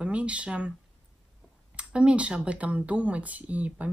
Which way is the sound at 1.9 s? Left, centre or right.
Right.